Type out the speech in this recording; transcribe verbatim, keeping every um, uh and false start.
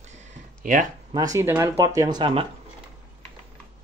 Ya, masih dengan port yang sama.